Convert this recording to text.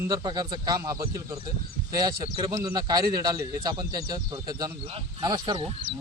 सुंदर प्रकारचं काम हा बकील करतोय. तर या शेतकरी बंधूंना काय रिझल्ट आले याचं आपण त्यांच्या थोडक्यात जाणून घेऊ. नमस्कार भाऊ.